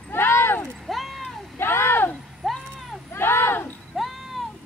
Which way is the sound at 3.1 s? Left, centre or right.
Left.